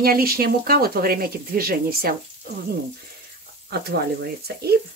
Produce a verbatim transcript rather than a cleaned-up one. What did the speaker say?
У меня лишняя мука вот во время этих движений вся, ну, отваливается. И